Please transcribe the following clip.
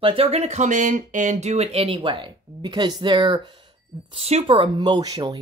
But they're going to come in and do it anyway because they're super emotional.